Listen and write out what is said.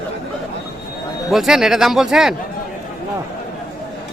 বলছেন, এটা দাম বলছেন?